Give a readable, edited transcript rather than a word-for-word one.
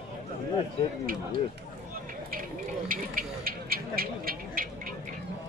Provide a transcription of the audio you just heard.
Есть, есть.